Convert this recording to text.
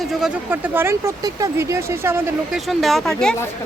যোগাযোগ করতে পারেন। প্রত্যেকটা ভিডিও শেষে আমাদের লোকেশন দেওয়া থাকে।